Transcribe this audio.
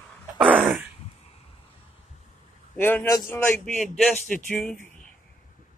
There's nothing like being destitute.